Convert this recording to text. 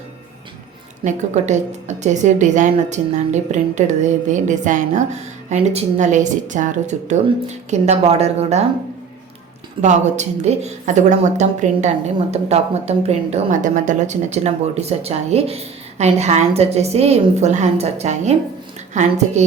Neck ఒకటి వచ్చేసి design వచ్చిందండి, ప్రింటెడ్ ఇది డిజైన్. అండ్ చిన్న లేస్ ఇచ్చారు చుట్టూ. కింద బార్డర్ కూడా బాగొచ్చింది. అది కూడా మొత్తం ప్రింట్ అండి. మొత్తం టాప్ మొత్తం ప్రింట్, మధ్య మధ్యలో చిన్న చిన్న బూటీస్ వచ్చాయి. అండ్ హ్యాండ్స్ వచ్చేసి ఫుల్ హ్యాండ్స్ వచ్చాయి. హ్యాండ్స్కి.